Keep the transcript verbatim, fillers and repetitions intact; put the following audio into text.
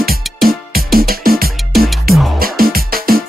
(no speech)